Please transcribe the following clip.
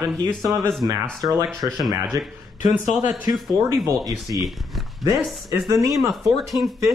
And he used some of his master electrician magic to install that 240 volt you see. This is the NEMA 14-50.